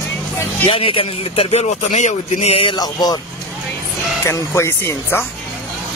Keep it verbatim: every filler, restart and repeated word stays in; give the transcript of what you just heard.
يعني كان التربية الوطنية والدينية إيه الأخبار؟ كان كويسين صح؟